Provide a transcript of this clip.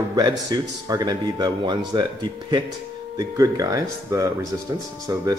Red suits are going to be the ones that depict the good guys, the resistance. So